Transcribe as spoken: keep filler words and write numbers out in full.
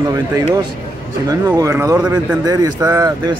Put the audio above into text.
noventa y dos, sino el mismo gobernador debe entender y está, debe